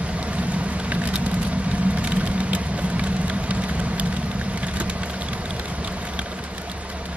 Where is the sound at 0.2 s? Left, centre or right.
Right.